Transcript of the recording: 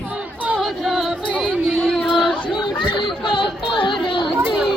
По драбині, а жучика поряди.